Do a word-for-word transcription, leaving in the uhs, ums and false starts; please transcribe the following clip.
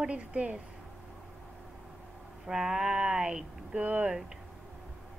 What is this? Right, good.